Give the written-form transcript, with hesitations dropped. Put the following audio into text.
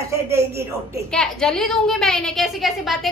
कैसे देगी रोटी? क्या जली दूंगी मैं इन्हें? कैसी कैसी बातें।